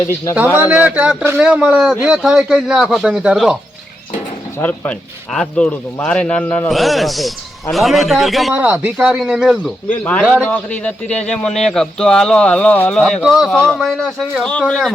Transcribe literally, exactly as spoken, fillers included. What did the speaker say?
તમને ટ્રેક્ટર ને મળે, જે થાય કઈ નાખો તમે તાર દો. સરપંચ, હાથ દોડું તું, મારે નાના નાના છોકરા છે. અને તમે તાર તમારા અધિકારીને મેલ દો. મારી નોકરી જતી રહે છે, મને એક હપ્તો હાલો હાલો હાલો, એક હપ્તો સો મહિના સુધી હપ્તો ને.